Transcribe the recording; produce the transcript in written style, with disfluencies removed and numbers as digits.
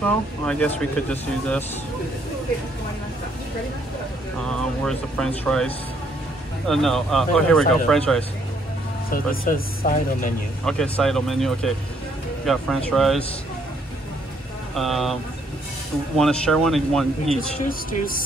Well, I guess we could just use this. Where's the French fries? No. Oh, here we go. French fries. So this says side menu. Okay, side menu. Okay. We got French fries. Want to share one and one each? Just do